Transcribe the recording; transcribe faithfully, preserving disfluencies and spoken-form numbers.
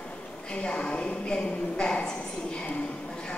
ขยายเป็น แปดสิบสี่ แห่งนะคะ